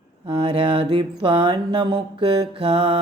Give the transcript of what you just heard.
ആരാധിപ്പാൻ നമുക്ക്.